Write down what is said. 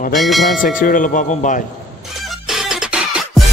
Thank you friends, next வீடியோவில் பார்ப்போம். பாய்.